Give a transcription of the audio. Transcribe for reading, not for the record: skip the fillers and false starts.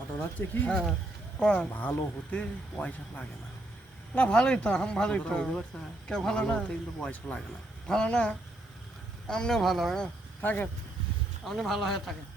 ঘটনা হচ্ছে কি, হ্যাঁ, কন। ভালো হতে পয়সা লাগে না। না, ভালোই তো, হাম ভালোই তো। কথাটা বুঝতে পারছেন? কে ভালো না? হতে কিন্তু পয়সা লাগে না। ভালো না, আপনিও ভালো। হ্যাঁ, থাকেন, আপনি ভালো হয়ে থাকেন।